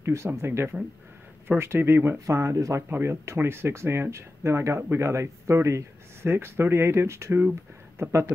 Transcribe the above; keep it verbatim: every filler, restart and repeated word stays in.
Do something different. First T V went fine. It was like probably a twenty-six inch. Then I got we got a thirty-six, thirty-eight inch tube, but the